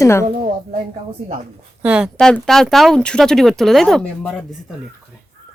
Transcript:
না। বলো অফলাইন কাগজই লাগলো। হ্যাঁ, তাও ছুটাছুটি করতে হলো, তাই তো? মেম্বার আর দিছে তো লেট করে।